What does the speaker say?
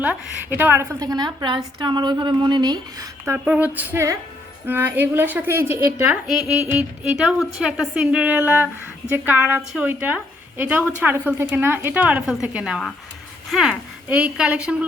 এটাও আরএফএল থেকে নেওয়া, প্রাইসটা আমার ওইভাবে মনে নেই। তারপর হচ্ছে এগুলোর সাথে এই যে এটা, এটাও হচ্ছে একটা সিন্ডারেলা যে কার আছে ওইটা, এটাও হচ্ছে আরএফএল থেকে নেওয়া, এটাও আরএফএল থেকে নেওয়া। হ্যাঁ, এই কালেকশনগুলো।